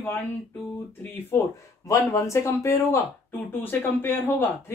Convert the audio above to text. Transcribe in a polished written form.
1 2 3 4, 1 1 से कंपेयर होगा, 2 2 से कंपेयर होगा, 3।